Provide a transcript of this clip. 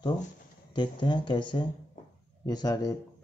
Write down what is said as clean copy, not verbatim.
तो देखते हैं कैसे ये सारे।